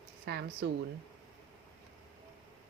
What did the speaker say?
30